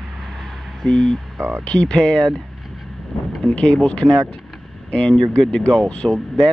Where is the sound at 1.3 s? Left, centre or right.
Right.